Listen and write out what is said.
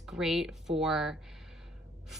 Great for